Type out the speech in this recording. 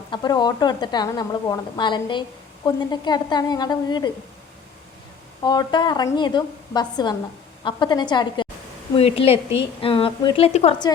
അപ്പോൾ ഒരു ഓട്ടോ എടുത്തിട്ടാണ് നമ്മൾ പോണത്. മലന്റെ കുന്നിന്റെ ഒക്കെ അടുത്താണ് ഞങ്ങളുടെ വീട്. ഓട്ടോ ഇറങ്ങിയതും ബസ് വന്നു. അപ്പം തന്നെ ചാടി വീട്ടിലെത്തി. കുറച്ച്.